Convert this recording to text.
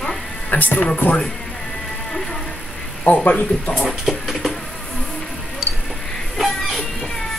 I'm still recording. Oh, but you can talk.